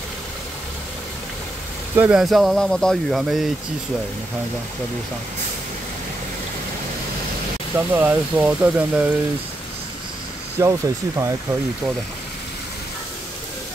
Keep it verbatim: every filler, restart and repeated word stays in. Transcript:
这边下了那么大雨还没积水，你看一下在路上。相对来说，这边的消水系统还可以做的。